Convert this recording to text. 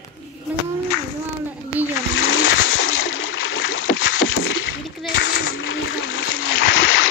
எதுவும் ஆகல. ஐயோ, நம்ம வீடு இருக்கிறதுலே நம்ம வீடு தான் மோசமாக இருக்கு.